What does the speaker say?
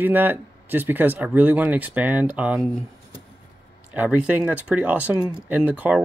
That just because I really want to expand on everything that's pretty awesome in the car.